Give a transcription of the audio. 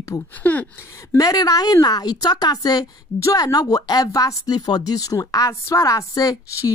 Mary Rahina, e talk am say Joy no go ever sleep for this room as far as say she.